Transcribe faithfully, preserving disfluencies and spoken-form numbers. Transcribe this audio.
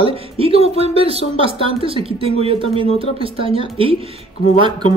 Y como pueden ver son bastantes. Aquí tengo yo también otra pestaña y como va, como